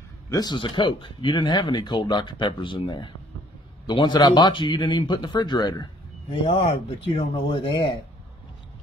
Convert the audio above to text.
This is a Coke. You didn't have any cold Dr. Peppers in there. The ones that I bought you, you didn't even put in the refrigerator. They are, but you don't know where they're at.